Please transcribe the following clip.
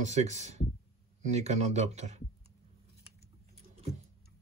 6 Nikon adapter.